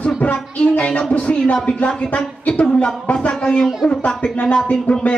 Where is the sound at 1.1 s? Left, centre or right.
Left.